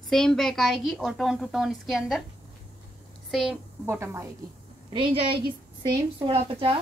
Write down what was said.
Same back आएगी और tone to tone इसके अंदर सेम बॉटम आएगी। रेंज आएगी सेम 1650।